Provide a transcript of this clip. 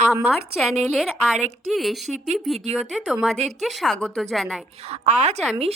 আমার চ্যানেলের আরেকটি রেসিপি ভিডিওতে তোমাদেরকে স্বাগত জানাই। আজ আমি